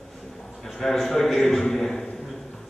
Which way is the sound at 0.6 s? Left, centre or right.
Centre.